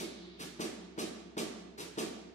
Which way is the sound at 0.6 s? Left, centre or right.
Left.